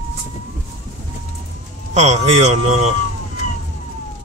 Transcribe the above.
Ah, hienoa.